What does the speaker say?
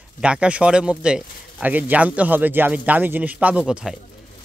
ঢাকা শহরের মধ্যে আগে জানতে হবে যে আমি দামি জিনিস পাবো কোথায়।